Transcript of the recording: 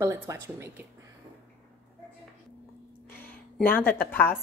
But let's watch me make it. Now that the pasta